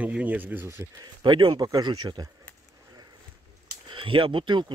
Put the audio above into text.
Юнец безусый. Пойдем покажу что-то. Я бутылку.